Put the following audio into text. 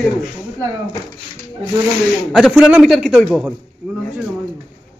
আচ্ছা, পুরানা মিটার কিতা হইব এখন?